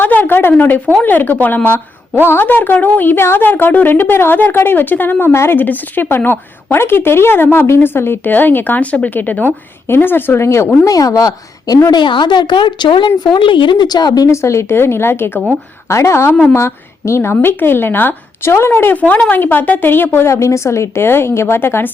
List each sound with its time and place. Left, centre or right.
0.0 s a woman's voice: left
10.9 s a woman's voice: left
11.9 s speech: left
14.3 s a woman's voice: left
20.3 s a woman's voice: left